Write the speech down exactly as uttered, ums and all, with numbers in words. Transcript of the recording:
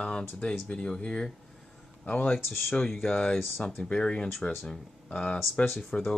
Um, today's video here, I would like to show you guys something very interesting, uh, especially for those.